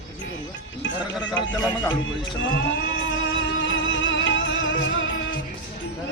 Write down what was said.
करा करा करा, त्याला मग घालू.